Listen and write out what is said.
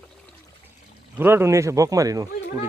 ধুরাটো নিয়ে এসে বক মারি নো।